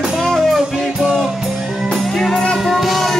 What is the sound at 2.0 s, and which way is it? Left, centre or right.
Music, centre.